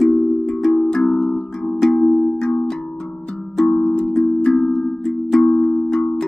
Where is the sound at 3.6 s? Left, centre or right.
Centre.